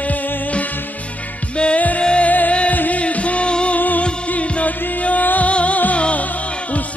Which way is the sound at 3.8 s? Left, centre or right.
Left.